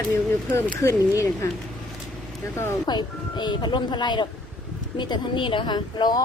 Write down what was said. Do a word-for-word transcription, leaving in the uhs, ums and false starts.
วิววิวเพิ่มขึ้นอย่างนี้เลยค่ะ แล้วก็ค่อยเออพัดลมเท่าไรหรอก มีแต่ท่านนี้แหละค่ะร้อน